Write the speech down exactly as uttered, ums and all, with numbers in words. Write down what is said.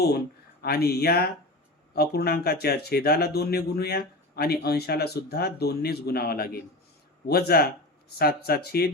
दोन आणि या अपूर्णांकाच्या छेदाला दोनने गुणूया आणि अंशाला सुद्धा दोननेच गुणावा लागेल. वजा सातचा छेद.